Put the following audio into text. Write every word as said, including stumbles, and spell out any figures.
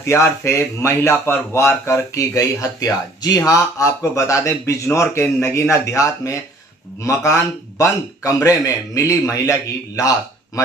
हथियार से महिला पर वार कर की गई हत्या। जी हां, आपको बता दें, बिजनौर के नगीना देहात में मकान बंद कमरे में मिली महिला की लाश।